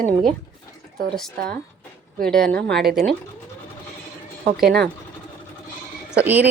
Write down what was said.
ನಿಮಗೆ ತೋರಿಸ್ತಾ ವಿಡಿಯೋನ ಮಾಡಿದ್ದೀನಿ, ಓಕೆನಾ? ಸೊ ಈ.